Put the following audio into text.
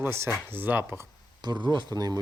Запах просто неймовірний.